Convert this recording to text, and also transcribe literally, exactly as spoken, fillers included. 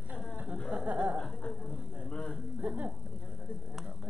Amen.